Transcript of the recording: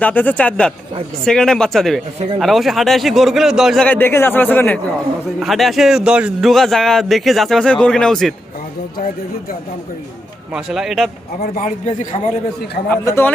দাঁত হচ্ছে চার দাঁত, সেকেন্ড টাইম বাচ্চা দেবে। আর অবশ্যই হাটে আসে গরু কিনে 10 জায়গায় দেখে যাচাই বাছাই করে, হাটে আসে 10 ডোকা জায়গা দেখে যাচাই বাছাই গরু কেনা উচিত। 10 জায়গায় দেখি দাম করে নিবি। মাশাআল্লাহ, এটা আবার বাড়িতে বেশি, খামারে বেশি, খামারে। আপনার তো অনেক।